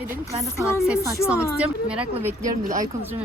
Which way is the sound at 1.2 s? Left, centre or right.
Centre.